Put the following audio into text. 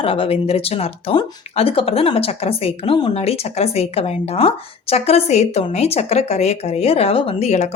ரவை வெந்துருச்சுன்னு அர்த்தம். அதுக்கப்புறம் தான் நம்ம சர்க்கரை சேர்க்கணும். முன்னாடி சர்க்கரை சேர்க்க வேண்டாம். சர்க்கரை சேர்த்தோடனே சர்க்கரை கரைய கரைய ரவை வந்து இலக்கம்.